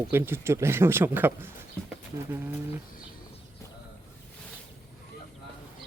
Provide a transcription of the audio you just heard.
เป็นจุดๆเลยท่านผู้ชมครับ